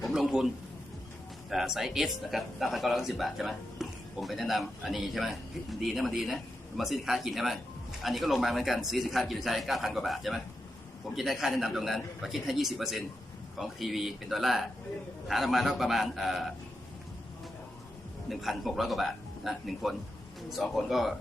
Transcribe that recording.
ผมลงทุน ไซส์ S นะครับ9,990 บาทใช่ไหม ผมไปแนะนำอันนี้ใช่ไหมเฮ้ยมันดีนะมันดีนะมาซื้อสินค้ากินใช่ไหมอันนี้ก็ลงมาเหมือนกันซื้อสินค้ากินใช้9,000 กว่าบาทใช่ไหม ผมจะได้ค่าแนะนำตรงนั้นก็คิดให้ 20%ของ PV เป็นดอลลาร์ หารออกมาแล้วประมาณ1,600 กว่าบาทนะหนึ่งคนสองคนก็